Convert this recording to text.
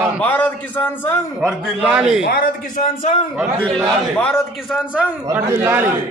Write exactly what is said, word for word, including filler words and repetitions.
భారత్ కిసాన్ సంఘ్ వర్ధిల్లాలి. భారత్ కిసాన్ సంఘ్ వర్ధిల్లాలి. భారత్ కిసాన్ సంఘ్ వర్ధిల్లాలి.